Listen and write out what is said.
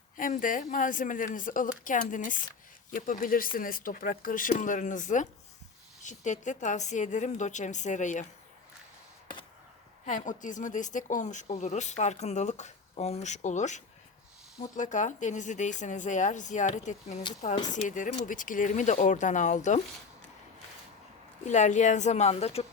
Hem de malzemelerinizi alıp kendiniz yapabilirsiniz toprak karışımlarınızı. Şiddetle tavsiye ederim Doçem Sera'yı. Hem otizme destek olmuş oluruz, farkındalık olmuş olur. Mutlaka Denizli'deyseniz eğer ziyaret etmenizi tavsiye ederim. Bu bitkilerimi de oradan aldım. İlerleyen zamanda çok